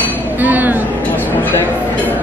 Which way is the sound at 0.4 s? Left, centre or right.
Right.